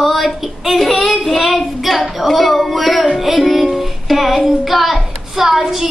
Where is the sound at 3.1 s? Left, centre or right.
Centre.